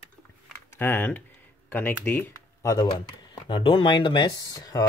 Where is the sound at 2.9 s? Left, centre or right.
Left.